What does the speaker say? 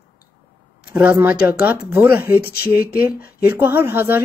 ռազմաճակատ, որը հետ չի եկել, 200 հազարի։